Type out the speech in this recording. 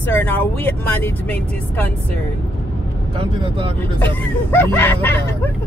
Or weight management is concerned. Continue talk with this video. Me not talk.